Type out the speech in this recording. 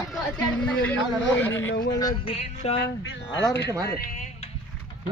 ತಿಳಿಯಲಿಲ್ಲ ನಿನ್ನ ಒಳಗುಟ್ಟ. ಹಾಳಾರ್ಗತೆ ಮಾಡ್ರಿ.